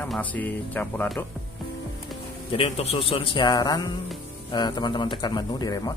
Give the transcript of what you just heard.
Masih campur aduk. Jadi untuk susun siaran, teman-teman tekan menu di remote.